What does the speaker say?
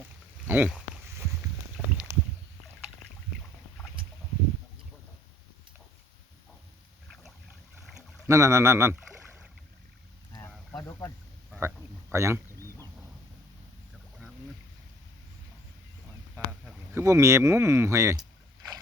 เอ้า นั่นนั่นนั่นนั่น ปลาดุกก่อน ไปยัง คือบ่มีงุ้มให้